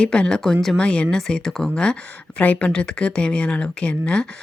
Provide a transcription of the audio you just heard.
பேனில் கொஞ்சமாக எண்ணெய் சேர்த்துக்கோங்க. ஃப்ரை பண்ணுறதுக்கு தேவையான அளவுக்கு எண்ணெய்.